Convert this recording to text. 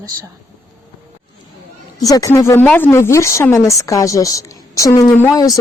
Як невимовне віршами не скажеш, чи не німою.